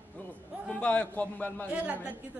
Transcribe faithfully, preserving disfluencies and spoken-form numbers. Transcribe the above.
Bon, m'ba kòb m'bal marié. E rad la.